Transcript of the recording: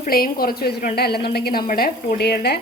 flame കുറച്ച് വെച്ചിട്ടുണ്ട്, അല്ലെന്നുണ്ടെങ്കിൽ നമ്മുടെ പൊടിയുടെ